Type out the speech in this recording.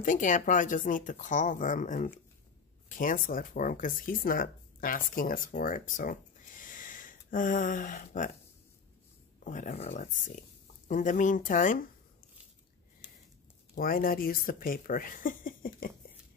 Thinking I probably just need to call them and cancel it for him because he's not asking us for it. So, but whatever, let's see. In the meantime, why not use the paper?